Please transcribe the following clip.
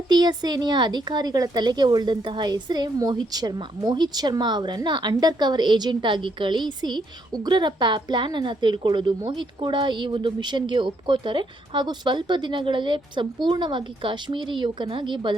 ಭಾರತೀಯ ಸೇನೆಯ ಅಧಿಕಾರಿಗಳ ತಲೆಗೆ ಒಳ್ದಂತಹ ಹೆಸರೇ ಮೋಹಿತ್ ಶರ್ಮಾ. ಮೋಹಿತ್ ಶರ್ಮಾ ಅವರನ್ನು under cover agent ಆಗಿ ಕಳುಹಿಸಿ ಉಗ್ರರ ಪ್ಲ್ಯಾನನ್ನು ತಿಳ್ಕೊಳ್ಳೋದು. ಮೋಹಿತ್ ಕೂಡ ಈ ಒಂದು ಮಿಷನ್ಗೆ ಒಪ್ಕೋತಾರೆ ಹಾಗೂ ಸ್ವಲ್ಪ ದಿನಗಳಲ್ಲೇ ಸಂಪೂರ್ಣವಾಗಿ ಕಾಶ್ಮೀರಿ ಯುವಕನಾಗಿ.